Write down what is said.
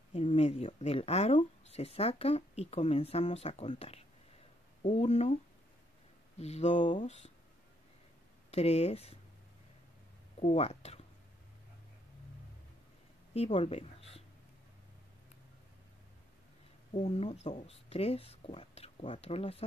En medio del aro se saca y comenzamos a contar. 1, 2, 3, 4. Y volvemos. 1, 2, 3, 4. 4 lazadas.